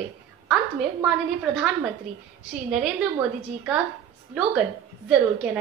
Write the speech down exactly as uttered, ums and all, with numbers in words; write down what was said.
अंत में माननीय प्रधानमंत्री श्री नरेंद्र मोदी जी का स्लोगन जरूर कहना।